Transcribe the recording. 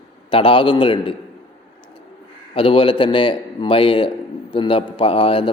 തടാകങ്ങളുണ്ട്. അതുപോലെ തന്നെ എന്താ.